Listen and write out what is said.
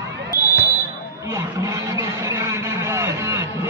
Iya, kembali lagi saudara.